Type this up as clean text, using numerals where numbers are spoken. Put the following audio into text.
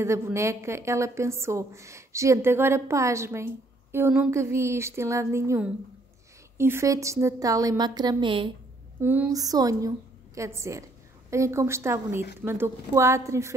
Da boneca, ela pensou: gente, agora pasmem, eu nunca vi isto em lado nenhum. Enfeites de Natal em macramé, um sonho, quer dizer, olhem como está bonito, mandou 4 enfeites.